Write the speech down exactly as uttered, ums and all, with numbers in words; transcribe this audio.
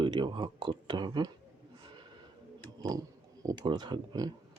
দিয়ে ভাগ করতে হবে এবং উপরে থাকবে।